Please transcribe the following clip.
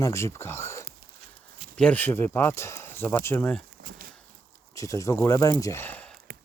Na grzybkach. Pierwszy wypad. Zobaczymy, czy coś w ogóle będzie.